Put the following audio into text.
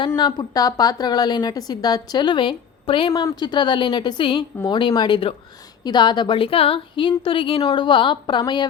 ಸಣ್ಣ ಪುಟ್ಟ ಪಾತ್ರಗಳಲ್ಲಿ ನಟಿಸಿದ್ದ ಚೆಲುವೆ ಪ್ರೇಮಂ ಚಿತ್ರದಲ್ಲಿ ನಟಿಸಿ ಮೋಡಿ ಮಾಡಿದರು. ಇದಾದ ಬಳಿಕ ಹಿಂತಿರುಗಿ ನೋಡುವ ಪ್ರಮೇಯ.